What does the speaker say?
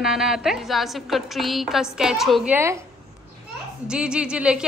बनाना आता है। आसिफ का ट्री का स्केच हो गया है। जी जी जी, लेके।